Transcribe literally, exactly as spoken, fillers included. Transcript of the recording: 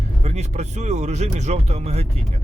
Верніше, працює у режимі жовтого миготіння.